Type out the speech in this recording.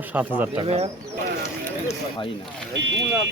7,000 টাকা। হয় না।